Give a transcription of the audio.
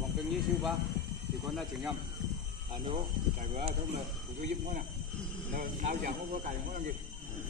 Wangpeng nyi shupa, Deacon na chingyam. Ano, driver tüo me, kutu yip ngohnang. Nao jang ngohpu kai ngohnangki.